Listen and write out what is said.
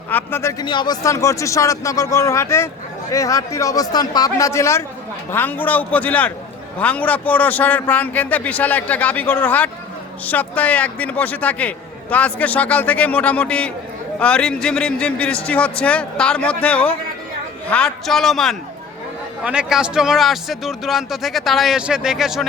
আপনাদেরকে নিয়ে অবস্থান করছি শরৎনগর গরুর হাটে। এই হাটটির অবস্থান পাবনা জেলার ভাঙ্গুড়া উপজেলার ভাঙ্গুড়া পৌর শহরের প্রাণকেন্দ্রে বিশাল একটা গাভী গরুর হাট সপ্তাহে একদিন বসে থাকে। তো আজকে সকাল থেকে মোটামুটি রিমঝিম রিমঝিম বৃষ্টি হচ্ছে, তার মধ্যেও হাট চলমান। অনেক কাস্টমার আসছে দূর দূরান্ত থেকে, তারা এসে দেখে শুনে।